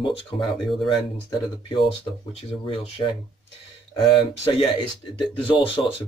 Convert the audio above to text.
Mutts come out the other end instead of the pure stuff, which is a real shame. So yeah, there's all sorts of